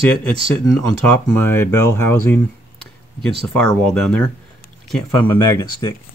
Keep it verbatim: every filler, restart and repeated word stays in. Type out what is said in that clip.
It, it's sitting on top of my bell housing against the firewall down there. I can't find my magnet stick.